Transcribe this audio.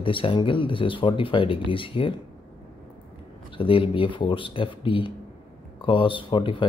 This angle, this is 45 degrees here. So there will be a force FD cos 45